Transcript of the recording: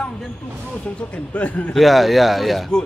Then too close also can burn. So it's good.